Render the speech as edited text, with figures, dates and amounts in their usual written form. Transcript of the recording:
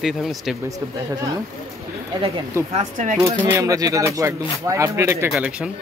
থাকুন step by step দেখার জন্য। দেখেন, তো প্রথমে আমরা যেটা দেখবো একদম আপডেট একটা কালেকশন।